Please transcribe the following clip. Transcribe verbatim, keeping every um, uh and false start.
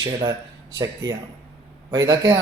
ശക്തിയാണ്. അപ്പോൾ ഇതൊക്കെയാണ്.